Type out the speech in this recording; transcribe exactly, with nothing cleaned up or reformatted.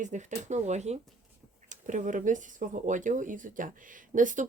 Різних технологій при виробництві свого одягу і взуття. Наступний.